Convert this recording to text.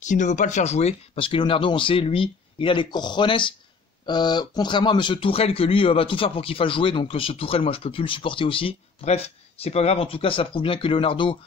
Qui ne veut pas le faire jouer, parce que Leonardo, on sait, lui, il a les cojones. Contrairement à Monsieur Tuchel, que lui va tout faire pour qu'il fasse jouer, donc ce Tuchel, moi, je peux plus le supporter aussi. Bref, c'est pas grave, en tout cas, ça prouve bien que Leonardo